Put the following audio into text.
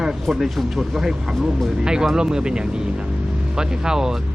คนในชุมชนก็ให้ความร่วมมือดี ให้ความร่วมมือเป็นอย่างดีครับ เพราะจะเข้า